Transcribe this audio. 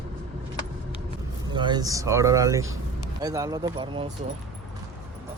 Guys, order आली. Guys, आलो होतो फार्म हाऊस.